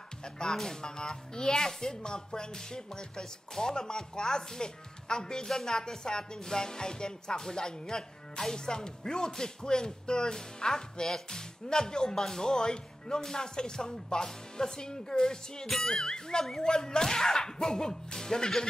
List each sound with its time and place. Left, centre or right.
0.4 s speech: centre
15.6 s speech: centre